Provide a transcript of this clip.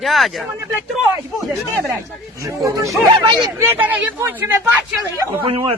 Дядя. Ти мене, блядь, трогать будеш, ти, блядь? Що ви, мої підари їбучі, не бачили його?